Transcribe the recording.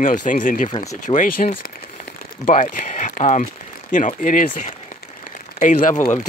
those things in different situations. But, you know, it is a level of